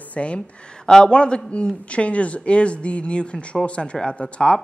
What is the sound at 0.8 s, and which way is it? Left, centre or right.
A man's voice, centre.